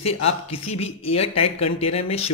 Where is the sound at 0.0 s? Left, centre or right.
Centre.